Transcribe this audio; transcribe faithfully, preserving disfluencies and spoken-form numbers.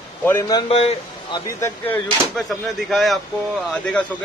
और इमरान भाई, अभी तक यूट्यूब पे सबने दिखाया आपको आधे का।